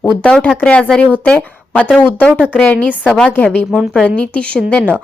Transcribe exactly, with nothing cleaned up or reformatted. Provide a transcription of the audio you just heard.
उद्धव ठाकरे आजारी होते, मात्र उद्धव ठाकरे यांनी सभा घ्यावी म्हणून प्रणिती शिंदेनं.